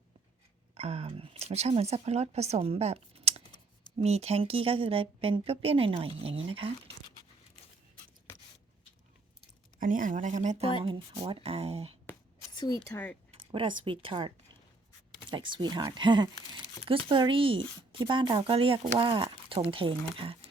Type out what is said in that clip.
รสชาติเหมือนสับปะรดผสมแบบมีtangy ก็คือเลยเป็นเปรี้ยวๆหน่อยๆ อย่างนี้นะคะ อันนี้อ่านว่าอะไรคะแม่ตามองเห็น What I Sweet tart. What a sweet tart, like sweetheart. Gooseberry ที่บ้านเราก็เรียกว่าโทงเทงนะคะ